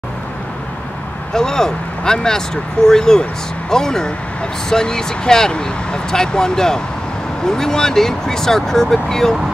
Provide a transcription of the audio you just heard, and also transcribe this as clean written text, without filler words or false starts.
Hello, I'm Master Corey Lewis, owner of Sunyi's Academy of Taekwondo. When we wanted to increase our curb appeal,